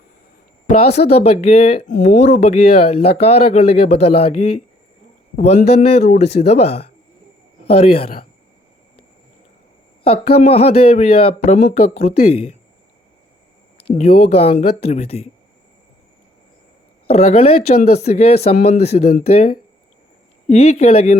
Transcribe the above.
ಪ್ರಾಸದ ಬಗ್ಗೆ ಮೂರು ಬಗೆಯ ಲಕಾರಗಳಿಗೆ ಬದಲಾಗಿ ಒಂದನ್ನೇ ರೂಢಿಸಿದವ ಹರಿಹರ. ಅಕ್ಕಮಹಾದೇವಿಯ ಪ್ರಮುಖ ಕೃತಿ ಯೋಗಾಂಗ ತ್ರಿವಿಧಿ. ರಗಳೆ ಛಂದಸ್ಸಿಗೆ ಸಂಬಂಧಿಸಿದಂತೆ ಈ ಕೆಳಗಿನ.